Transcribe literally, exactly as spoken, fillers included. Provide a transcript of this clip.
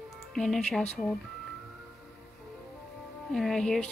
Manage household. And right here's